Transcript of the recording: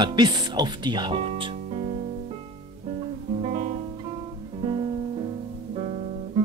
Bis auf die Haut.